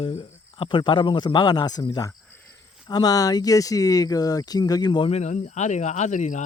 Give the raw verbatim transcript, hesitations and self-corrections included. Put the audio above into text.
앞을 바라본 것을 막아놨습니다. 아마 이것이 그 긴 거길 보면은 아래가 아들이나.